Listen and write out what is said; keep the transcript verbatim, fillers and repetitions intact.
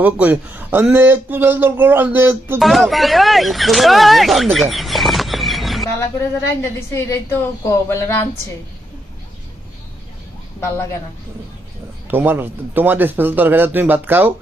কই অনেক স্পেশাল তরকারি, অনেক স্পেশাল। বালা করে যে রান্দা দিছে এটাই তো কো বলে রাঁধছে, ভাল লাগে না। তোমার তোমার স্পেশাল তরকারি, তুমি ভাত খাও।